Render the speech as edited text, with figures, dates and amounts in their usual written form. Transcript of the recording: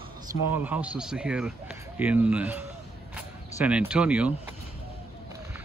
Small houses here in San Antonio.